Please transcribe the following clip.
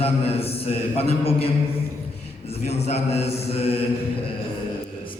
Z Panem Bogiem, związane z